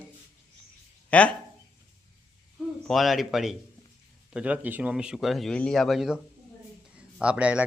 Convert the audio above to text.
હે ફોન આડી પડી. તો ચલો, કિશન મમ્મી શું કરે છે જોઈ લઈએ. આ બાજુ તો આપણે આયેલા.